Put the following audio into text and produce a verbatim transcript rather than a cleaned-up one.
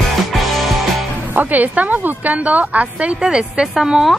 Ok, estamos buscando aceite de sésamo.